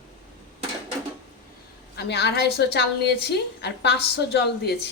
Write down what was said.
আমি 250 চাল নিয়েছি আর 500 জল দিয়েছি।